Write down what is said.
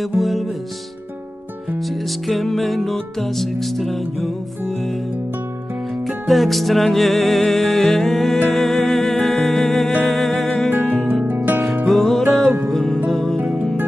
Vuelves, si es que me notas extraño, fue que te extrañé.